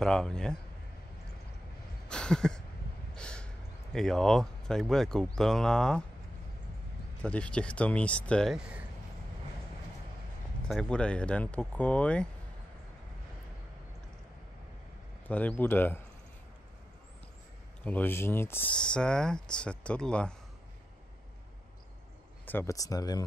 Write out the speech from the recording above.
Správně. Jo, tady bude koupelna. Tady v těchto místech. Tady bude jeden pokoj. Tady bude ložnice. Co je tohle? To vůbec nevím.